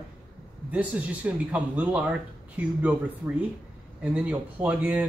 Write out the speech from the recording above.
This is just going to become little r cubed over 3, and then you'll plug in.